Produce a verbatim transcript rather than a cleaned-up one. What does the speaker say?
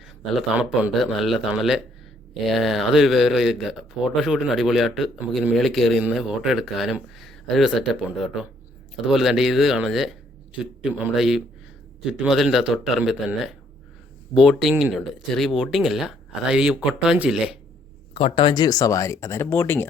നല്ല തണുപ്പുണ്ട്, നല്ല തണൽ. അത് വേറെ ഇത് ഫോട്ടോഷൂട്ടിന് അടിപൊളിയായിട്ട് നമുക്കിനി മേളിൽ കയറി നിന്ന് ഫോട്ടോ എടുക്കാനും അതൊരു സെറ്റപ്പ് ഉണ്ട് കേട്ടോ. അതുപോലെ തന്നെ ഇത് കാണുന്നത് ചുറ്റും നമ്മുടെ ഈ ചുറ്റുമതിലിന്റെ തൊട്ടറമ്പിൽ തന്നെ ബോട്ടിങ്ങിന്റെ ഉണ്ട്. ചെറിയ ബോട്ടിംഗ് അല്ല, അതായത് ഈ കൊട്ടവഞ്ചില്ലേ, കൊട്ടവഞ്ചി സവാരി, അതായത് ബോട്ടിങ്.